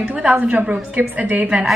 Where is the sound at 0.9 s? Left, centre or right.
Right.